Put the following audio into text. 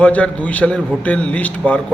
2002 সালের ভোটের লিস্ট বার।